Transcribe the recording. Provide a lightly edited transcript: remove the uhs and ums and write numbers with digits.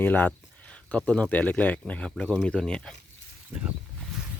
มีลา ก็ต้นตั้งแต่แรกๆนะครับ แล้วก็มีตัวนี้ นะครับ